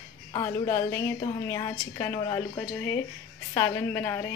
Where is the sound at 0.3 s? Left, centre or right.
Centre.